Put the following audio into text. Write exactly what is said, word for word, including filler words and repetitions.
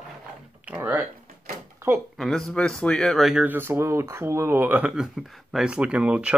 All right. Cool. And this is basically it right here. Just a little cool little, uh, nice looking little chubby.